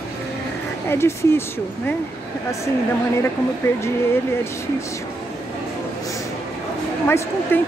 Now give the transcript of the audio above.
É difícil, né? Assim, da maneira como eu perdi ele, é difícil. Mas com o tempo.